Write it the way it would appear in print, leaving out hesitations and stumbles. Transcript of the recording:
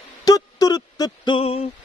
Tu, tu, tu, tu.